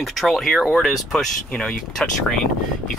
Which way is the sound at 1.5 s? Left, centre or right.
Centre.